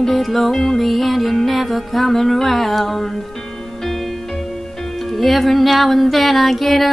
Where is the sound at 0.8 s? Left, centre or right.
Centre.